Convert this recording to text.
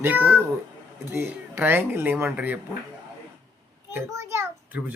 నీకు ఇది ట్రయాంగిల్ ఏమంటారు చెప్పు? త్రిభుజం.